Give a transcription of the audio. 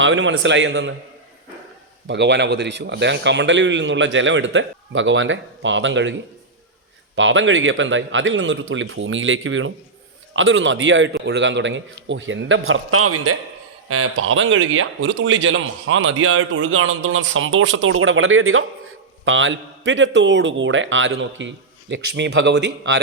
ബ്രഹ്മാവിന് മനസ്സിലായി എന്തെന്ന്? ഭഗവാൻ അവതരിച്ചു. അദ്ദേഹം കമണ്ഡലുവിൽ നിന്നുള്ള ജലമെടുത്ത് ഭഗവാന്റെ പാദം കഴുകി. പാദം കഴുകിയപ്പോൾ എന്തായി? അതിൽ നിന്നൊരു തുള്ളി ഭൂമിയിലേക്ക് വീണു. അതൊരു നദിയായിട്ട് ഒഴുകാൻ തുടങ്ങി. ഓ, എന്റെ ഭർത്താവിന്റെ പാദം കഴുകിയ ഒരു തുള്ളി ജലം മഹാനദിയായിട്ട് ഒഴുകുകയാണെന്നുള്ള സന്തോഷത്തോടുകൂടെ വളരെയധികം താല്പര്യത്തോടുകൂടെ ആര് നോക്കി? ലക്ഷ്മി ഭഗവതി. ആരെ?